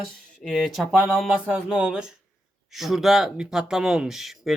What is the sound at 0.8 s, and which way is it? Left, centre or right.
Speech, centre.